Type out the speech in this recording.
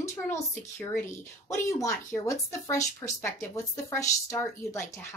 Internal security. What do you want here? What's the fresh perspective? What's the fresh start you'd like to have?